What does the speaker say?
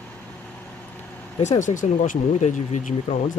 É isso aí, eu sei que você não gosta muito aí de vídeo de micro-ondas,